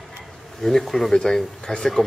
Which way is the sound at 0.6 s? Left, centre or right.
Centre.